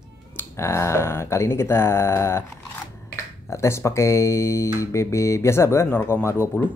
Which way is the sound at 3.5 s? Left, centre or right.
Left.